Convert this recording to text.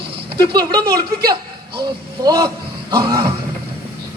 ഇതിപ്പോ എവിടെ നിന്ന് ഒളിപ്പിക്ക?